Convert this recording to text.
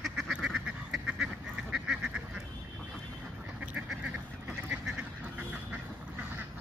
(no speech)